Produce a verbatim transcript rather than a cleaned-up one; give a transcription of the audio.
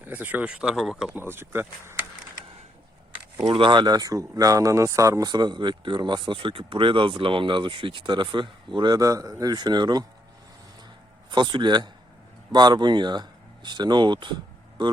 Neyse şöyle şu tarafa bakalım azıcık da. Burada hala şu lahananın sarmasını bekliyorum. Aslında söküp buraya da hazırlamam lazım şu iki tarafı. Buraya da ne düşünüyorum? Fasulye, barbunya, işte nohut.